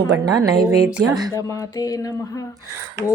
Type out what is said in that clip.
ಬಣ್ಣ ನೈವೇದ್ಯ. ಮಾತೆ ನಮಃ.